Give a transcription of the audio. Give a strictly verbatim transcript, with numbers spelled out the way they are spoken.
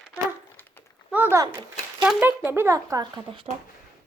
Heh. Ne oldu anne? Sen bekle bir dakika arkadaşlar.